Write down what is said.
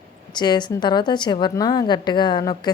చేసిన తర్వాత చివరన గట్టిగా నొక్కే.